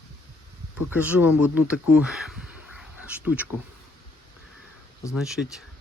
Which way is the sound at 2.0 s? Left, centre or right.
Centre.